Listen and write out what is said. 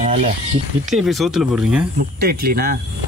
இட்லி போய் சோத்துல போடுறீங்க? முட்டை இட்லினா.